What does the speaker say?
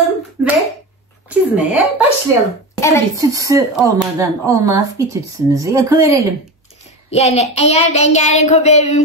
Ve çizmeye başlayalım. Evet. Tabii tütsü olmadan olmaz, bir tütsümüzü yakıverelim. Yani eğer rengarenk hobi evim.